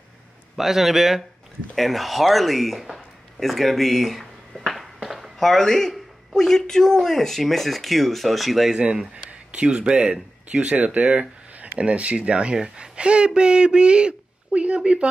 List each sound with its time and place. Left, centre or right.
0.6 s speech: centre
1.8 s a sound: centre
5.4 s speech: centre
8.7 s speech: right